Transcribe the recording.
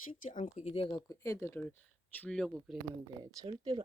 식지 않고 이래갖고 애들을 주려고 그랬는데 절대로.